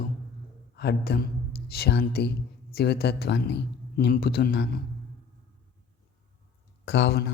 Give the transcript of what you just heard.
అర్థం, శాంతి, శివతత్వాన్ని నింపుతున్నాను. కావున.